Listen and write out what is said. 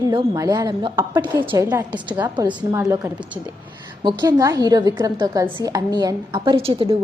మలయాళంలో అప్పటికే చైల్డ్ ఆర్టిస్ట్గా పలు సినిమాల్లో కనిపించింది. ముఖ్యంగా హీరో విక్రమ్తో కలిసి అన్నియన్, అపరిచితుడు.